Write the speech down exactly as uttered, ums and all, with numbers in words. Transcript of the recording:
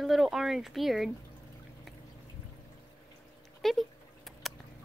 Little orange beard. Baby.